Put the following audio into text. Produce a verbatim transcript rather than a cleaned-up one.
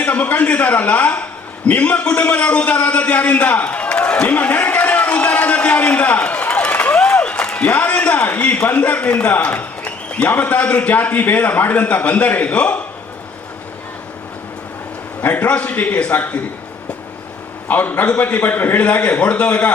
ಮುಖಂಡರಿದ್ದಾರಲ್ಲ, ನಿಮ್ಮ ಕುಟುಂಬದವರು ಉದ್ಧಾರ ಆದದ್ದು ಯಾರಿಂದ? ನಿಮ್ಮ ನೆರೆಕೆರೆಯವರು ಉದ್ಧಾರ ಆದದ್ದು ಯಾರಿಂದ? ಯಾರಿಂದ? ಈ ಬಂದರ್ನಿಂದ. ಯಾವತ್ತಾದ್ರೂ ಜಾತಿ ಭೇದ ಮಾಡಿದಂತ ಬಂದರೆ ಇದು ಅಟ್ರಾಸಿಟಿ ಕೇಸ್ ಹಾಕ್ತೀರಿ. ಅವ್ರು ರಘುಪತಿ ಭಟ್ರು ಹೇಳಿದಾಗೆ ಹೊಡೆದಾಗ.